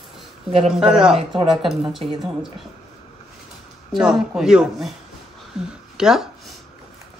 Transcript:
गरम गरम में थोड़ा करना चाहिए था मुझे। चलो कोई बात नहीं। क्या?